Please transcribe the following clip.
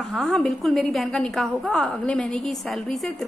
हाँ हाँ बिल्कुल, मेरी बहन का निकाह होगा, अगले महीने की सैलरी से।